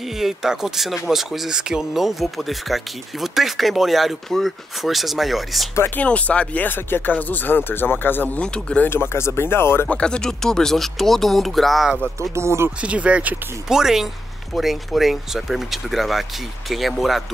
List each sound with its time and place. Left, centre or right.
0.2 s speech: centre
5.9 s speech: centre
8.4 s speech: centre
8.8 s speech: left
9.8 s speech: centre
12.2 s speech: right
12.8 s speech: centre
13.7 s speech: centre